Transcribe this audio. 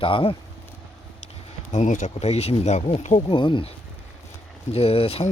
넉넉 잡고 120m고 폭은 이제